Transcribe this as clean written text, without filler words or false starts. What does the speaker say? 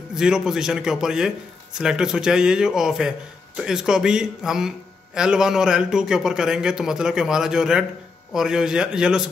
0 position के ऊपर ये सिलेक्टेड स्विच है, ये जो ऑफ है। तो इसको अभी हम L1 और L2 के ऊपर करेंगे तो मतलब कि हमारा जो रेड और जो येलो।